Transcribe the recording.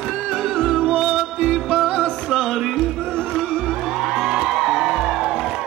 我的巴萨里。